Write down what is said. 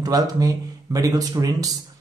12th में medical students.